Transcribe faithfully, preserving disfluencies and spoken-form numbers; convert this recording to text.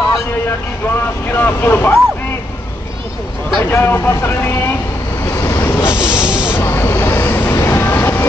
Nějaký dvanáct násul v akci. Peťa je opatrný.